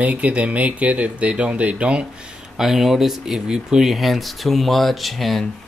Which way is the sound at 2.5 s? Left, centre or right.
Centre.